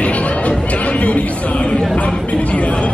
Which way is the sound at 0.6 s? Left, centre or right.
Left.